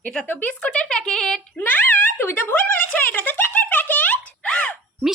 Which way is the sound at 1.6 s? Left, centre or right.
Left.